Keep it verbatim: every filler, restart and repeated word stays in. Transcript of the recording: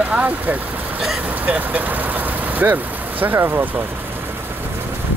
Aan, gek. Dan, zeg er even wat van.